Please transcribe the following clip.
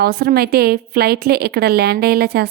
అవసరమైతే ఫ్లైట్లే ఇక్కడ ల్యాండ్ అయ్యేలా చేస్తాను.